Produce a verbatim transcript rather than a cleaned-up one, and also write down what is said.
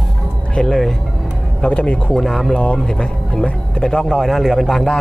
เห็นเลย เราก็จะมีคูน้ำล้อมเห็นไหมเห็นไหมแต่เป็นร่องรอยนะเหลือเป็นบางด้าน